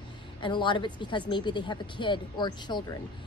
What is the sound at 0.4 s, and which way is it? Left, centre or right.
A woman's voice, centre.